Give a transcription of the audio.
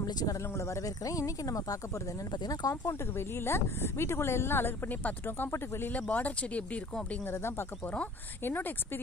தமிழ்ச்சி கடலில் உங்களை வரவேற்கிறேன். இன்றைக்கி நம்ம பார்க்க போகிறது என்னென்னு பார்த்தீங்கன்னா, காம்பவுண்டுக்கு வெளியில் வீட்டுக்குள்ளே எல்லாம் அழகு பண்ணி பார்த்துட்டோம். காம்பவுண்டுக்கு வெளியில் பார்டர் செடி எப்படி இருக்கும் அப்படிங்கிறதான் பார்க்க போகிறோம். என்னோட எக்ஸ்பீரியன்ஸ்.